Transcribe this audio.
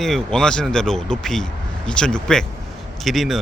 원하시는 대로 높이 2600, 길이는